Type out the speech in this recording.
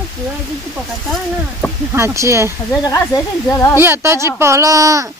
Hả chị? Giờ tao chỉ bỏ lo.